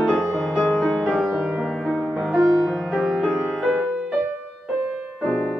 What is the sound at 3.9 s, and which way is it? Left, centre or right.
Music, centre.